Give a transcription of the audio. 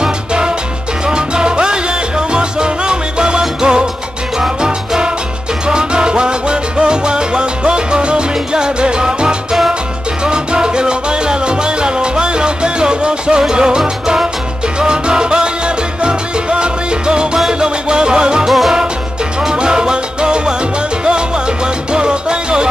Oye, cómo sonó mi guaguancó. Guaguancó, guaguancó, coro millares. Que lo baila, lo baila, lo bailo, que lo gozo yo. Oye, rico, rico, rico, bailo mi guaguancó. Guaguancó, guaguancó, guaguancó, lo traigo.